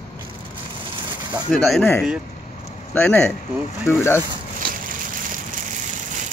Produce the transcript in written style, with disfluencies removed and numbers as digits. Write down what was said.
ដាក់នេះដាក់នេះដាក់នេះគឺដាក់។